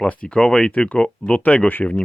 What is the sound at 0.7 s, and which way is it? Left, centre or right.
Speech, left.